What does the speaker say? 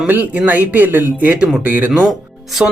തമ്മിൽ ഇന്ന് IPL-ൽ ഏറ്റുമുട്ടിയിരുന്നു.